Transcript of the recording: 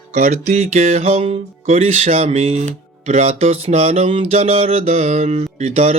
কার্তিকেহং করিষ্যামি প্রাতঃস্নানং Janardan. Peter.